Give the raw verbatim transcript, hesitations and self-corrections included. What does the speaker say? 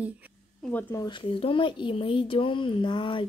Вот мы вышли из дома, и мы идем на